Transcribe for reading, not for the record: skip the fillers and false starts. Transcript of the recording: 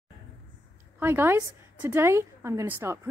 Hi guys, today I'm going to start